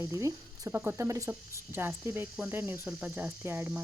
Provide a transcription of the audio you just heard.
ಇದ್ದೀವಿ. ಸ್ವಲ್ಪ ಕೊತ್ತಂಬರಿ ಸೊಪ್ಪು ಜಾಸ್ತಿ ಬೇಕು ಅಂದರೆ ನೀವು ಸ್ವಲ್ಪ ಜಾಸ್ತಿ ಆ್ಯಡ್.